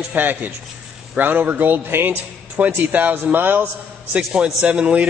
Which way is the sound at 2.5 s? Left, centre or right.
Right.